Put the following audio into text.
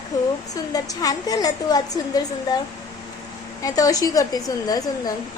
खूप सुंदर, छान केलं तू आज, सुंदर सुंदर. नाही तर अशी करते सुंदर सुंदर.